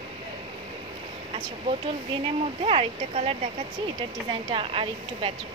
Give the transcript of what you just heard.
আচ্ছা, বোটল গ্রিনের মধ্যে আরেকটা কালার দেখাচ্ছি, এটার ডিজাইনটা আর একটু।